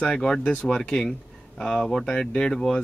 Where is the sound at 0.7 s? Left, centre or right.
Centre.